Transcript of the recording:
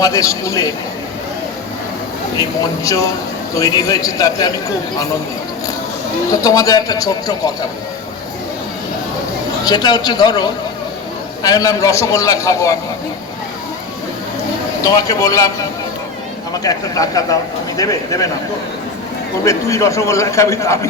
আমাদের স্কুলে এই মঞ্চ তৈরি হয়েছে, তাতে আমি খুব আনন্দিত। তো তোমাদের একটা ছোট্ট কথা বলি, সেটা হচ্ছে, ধরো আমি বললাম রসগোল্লা খাবো, আমি তোমাকে বললাম আমাকে একটা টাকা দাও, তুমি দেবে? দেবে না তো? বলবে তুই রসগোল্লা খাবি তো আমি।